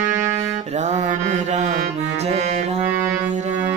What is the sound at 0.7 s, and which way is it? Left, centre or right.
Music, right.